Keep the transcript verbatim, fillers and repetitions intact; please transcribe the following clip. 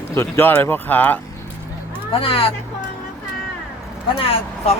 สุดยอดเลยพ่อค้า ขนาด จะคงแล้วค่ะ ขนาดสอง